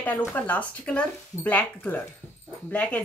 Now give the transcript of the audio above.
Catalogue का last colour black colour, black.